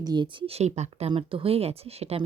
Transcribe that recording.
দিয়েছি, সেই পাকটা আমার তো হয়ে গেছে, সেটা আমি।